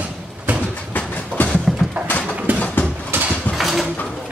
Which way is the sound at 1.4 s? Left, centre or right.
Left.